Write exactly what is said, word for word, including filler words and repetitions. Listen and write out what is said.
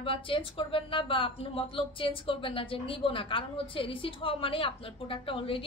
বা চেঞ্জ করবেন না বা আপনার মতলব চেঞ্জ করবেন না যে নিব না, কারণ হচ্ছে রিসিট হওয়া মানেই আপনার প্রোডাক্টটা অলরেডি।